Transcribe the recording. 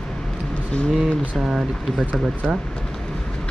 Di sini bisa dibaca-baca.